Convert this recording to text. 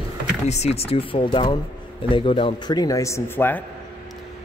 These seats do fold down and they go down pretty nice and flat.